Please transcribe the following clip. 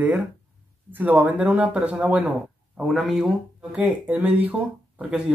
Se lo va a vender a una persona, bueno, a un amigo. Creo que él me dijo, porque si